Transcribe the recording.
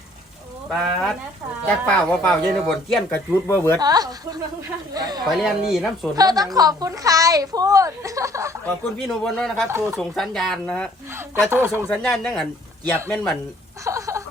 บาด นะคะ จักเป้าว่าเป้าเย็นบนเทียนกระจุดบ่เบิด ขอบคุณมากมากๆเลย ไปเรียนนี่น้ำสน เธอต้องขอบคุณใครพูด ขอบคุณพี่หนูบนด้วยนะครับโทรส่งสัญญาณนะฮะแต่โทรส่งสัญญาณยังอันเกียบแม่นมัน